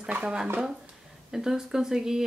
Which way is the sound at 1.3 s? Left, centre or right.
Centre.